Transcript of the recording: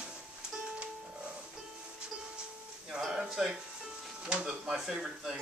You know, I'd say one of my favorite things.